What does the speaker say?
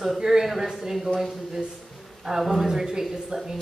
So if you're interested in going to this women's retreat, just let me